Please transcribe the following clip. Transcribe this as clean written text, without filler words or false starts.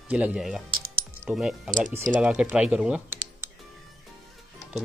ये लग जाएगा। तो मैं अगर इसे लगा के ट्राई करूँगा तो।